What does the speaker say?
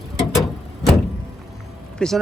পিছনে।